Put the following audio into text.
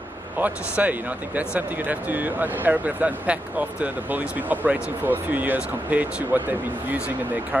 Hard to say, I think that's something you'd have to, Arup would have to unpack after the building's been operating for a few years compared to what they've been using in their current.